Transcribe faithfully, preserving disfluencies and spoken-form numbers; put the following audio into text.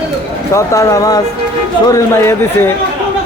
সব তাজা মাছ শরীর মাইয়ে দিছে।